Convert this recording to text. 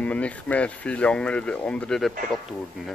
Nicht mehr viele andere Reparaturen.